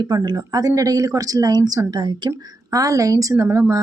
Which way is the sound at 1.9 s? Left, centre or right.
Right.